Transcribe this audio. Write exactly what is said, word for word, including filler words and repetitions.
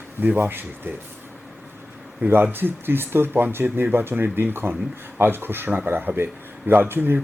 দেবাশিস দে। রাজ্যের ত্রিস্তর পঞ্চায়েত নির্বাচনের দিনক্ষণ আজ ঘোষণা করা হবে। রাজ্য।